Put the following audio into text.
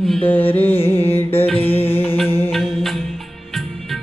डरे डरे।